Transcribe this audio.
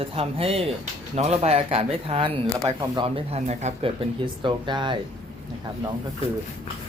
จะทำให้น้องระบายอากาศไม่ทัน ระบายความร้อนไม่ทันนะครับ เกิดเป็น heat stroke ได้นะครับ น้องก็คือ